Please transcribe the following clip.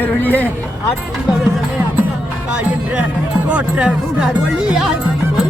அருளியே ஆட்சி காயின்ற கோற்ற குணர் ஒளியாய்.